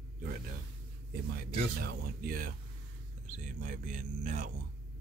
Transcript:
Right there. It might be in that one. Yeah. I see it might be in that one.